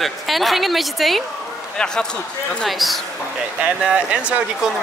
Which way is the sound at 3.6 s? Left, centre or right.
Centre.